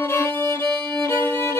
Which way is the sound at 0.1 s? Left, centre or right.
Left.